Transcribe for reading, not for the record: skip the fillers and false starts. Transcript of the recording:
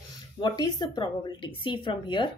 What is the probability? See from here.